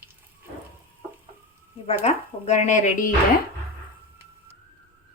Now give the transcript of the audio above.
ಇವಾಗ ಒಗ್ಗರಣೆ ರೆಡಿ ಇದೆ.